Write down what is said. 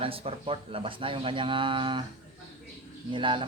Transfer port, labas na yung kanyang nilalaman.